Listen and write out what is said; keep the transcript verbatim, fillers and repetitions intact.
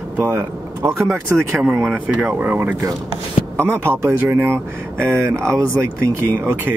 But I'll come back to the camera when I figure out where I want to go. I'm at Popeyes right now, and I was like thinking, okay,